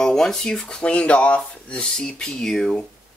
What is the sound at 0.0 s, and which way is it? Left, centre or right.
Speech, centre.